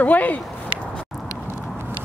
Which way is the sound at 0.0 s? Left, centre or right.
Left.